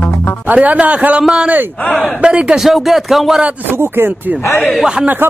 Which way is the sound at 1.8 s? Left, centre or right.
Left.